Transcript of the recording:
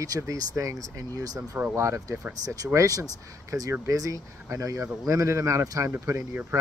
Each of these things and use them for a lot of different situations because you're busy. I know you have a limited amount of time to put into your prep.